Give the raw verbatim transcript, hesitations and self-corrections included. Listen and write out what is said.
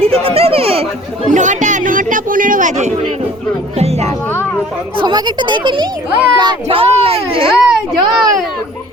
দিদি কোথায় রে? নটা নটা পনেরো বাজে। সবাইকে একটু দেখে নি, দারুণ লাগছে। জয়।